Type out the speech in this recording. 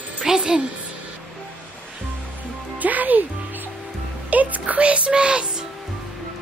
Presents! Daddy, it's Christmas!